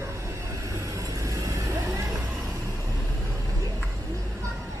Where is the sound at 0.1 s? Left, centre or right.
Right.